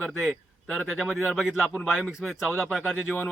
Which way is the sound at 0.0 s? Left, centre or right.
Centre.